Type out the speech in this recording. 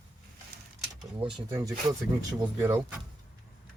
To właśnie ten, gdzie klocek mi krzywo zbierał.